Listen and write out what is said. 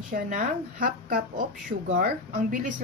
Siya ng half cup of sugar. Ang bilis.